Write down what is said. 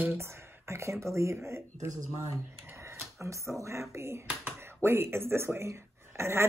I can't believe it. This is mine. I'm so happy. Wait, it's this way. I had